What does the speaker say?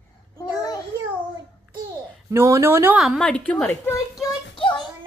No no no, അമ്മ അടിക്കും പറയും.